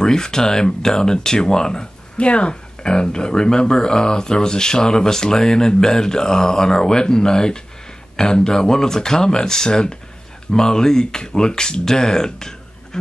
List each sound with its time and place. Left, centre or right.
0.0 s speech: centre
2.1 s speech: left